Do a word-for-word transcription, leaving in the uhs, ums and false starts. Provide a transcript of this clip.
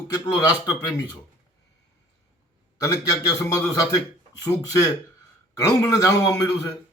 કેટલો રાષ્ટ્રપ્રેમી છો, તને કયા કયા સમાજો સાથે સુખ છે, ઘણું મને જાણવા મળ્યું છે.